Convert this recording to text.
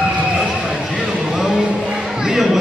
Coached by Jada Lowe, Leah.